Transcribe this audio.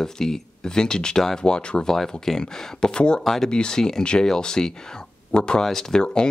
Of the vintage dive watch revival game before IWC and JLC reprised their own.